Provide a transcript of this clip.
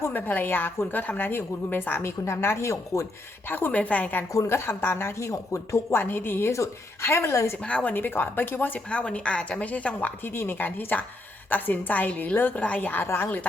คุณเป็นภรรยาคุณก็ทำหน้าที่ของคุณคุณเป็นสามีคุณทำหน้าที่ของคุณ ถ้าคุณเป็นแฟนกันคุณก็ทำตามหน้าที่ของคุณทุกวันให้ดีที่สุด ให้มันเลย 15 วันนี้ไปก่อนเปิ้ลคิดว่า 15 วันนี้อาจจะไม่ใช่จังหวะที่ดีในการที่จะตัดสินใจหรือเลิกราหย่าร้างหรือ